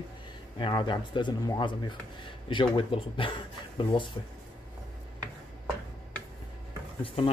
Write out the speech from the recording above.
يعني عادي عم بستأذن ام معاذ انه يجود بالوصفه. نستنى.